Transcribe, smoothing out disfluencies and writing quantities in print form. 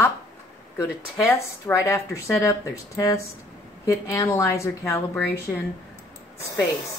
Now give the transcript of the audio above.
Go to test, right after setup, there's test, hit analyzer calibration, space.